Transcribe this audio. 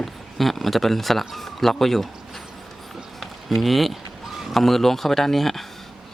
เนี่ยมันจะเป็นสลักล็อกไว้อยู่ อย่างนี้เอามือล้วงเข้าไปด้านนี้ฮะ